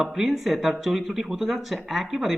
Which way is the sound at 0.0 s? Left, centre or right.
Centre.